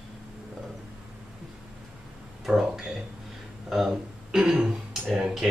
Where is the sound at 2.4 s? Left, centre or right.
Centre.